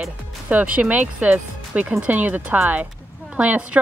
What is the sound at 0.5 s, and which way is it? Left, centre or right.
Speech, right.